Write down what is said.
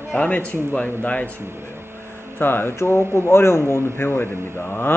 남의 친구가 아니고 나의 친구예요. 자, 조금 어려운 거 오늘 배워야 됩니다.